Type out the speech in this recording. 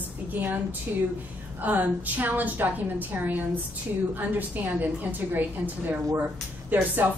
Began to challenge documentarians to understand and integrate into their work their self.